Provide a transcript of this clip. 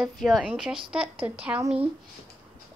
If you're interested to tell me.